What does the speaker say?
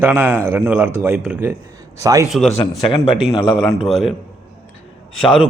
Run விளாட்றதுக்கு வாய்ப்பு இருக்குது. Sai Sudarshan second batting நல்லா விளாண்டுருவார். ஷாருக்.